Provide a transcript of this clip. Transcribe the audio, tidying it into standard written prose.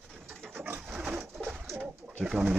Czekamy.